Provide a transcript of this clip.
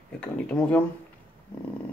Jak oni to mówią?